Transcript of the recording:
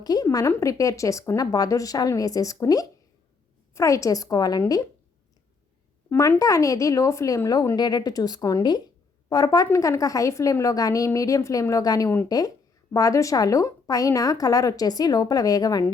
మనం ప్రిపేర్ చేసుకున్న బాదుషాలను వేసేసుకుని ఫ్రై చేసుకోవాలండి. మంట అనేది లో ఫ్లేమ్లో ఉండేటట్టు చూసుకోండి. పొరపాటున కనుక హై ఫ్లేమ్లో కానీ మీడియం ఫ్లేమ్లో కానీ ఉంటే బాదుషాలు పైన కలర్ వచ్చేసి లోపల వేగవండి.